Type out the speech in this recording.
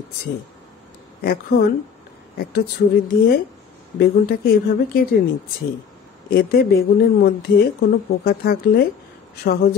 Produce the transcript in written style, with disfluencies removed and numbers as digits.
এখন একটা ছুরি দিয়ে বেগুনটাকে এভাবে কেটে নিচ্ছি। এতে বেগুনের মধ্যে কোনো পোকা থাকলে সহজে।